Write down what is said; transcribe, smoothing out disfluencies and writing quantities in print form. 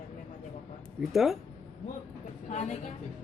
इथं. हा नाही का?